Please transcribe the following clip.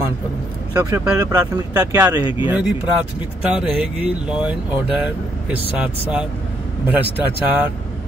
करूंगा। सबसे पहले प्राथमिकता क्या रहेगी? मेरी प्राथमिकता रहेगी law and order के साथ साथ भ्रष्टाचार।